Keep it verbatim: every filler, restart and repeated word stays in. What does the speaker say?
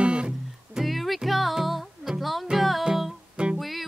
Do you recall not long ago we